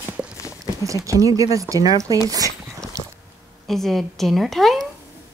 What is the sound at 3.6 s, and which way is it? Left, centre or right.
A woman's voice, centre.